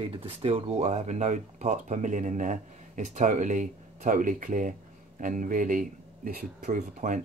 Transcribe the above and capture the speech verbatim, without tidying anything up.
The distilled water having no parts per million in there is totally, totally clear, and really this should prove a point.